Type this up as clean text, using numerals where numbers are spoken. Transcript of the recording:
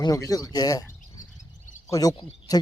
영역이죠, 그게.